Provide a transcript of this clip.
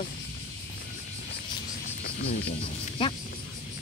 Yep.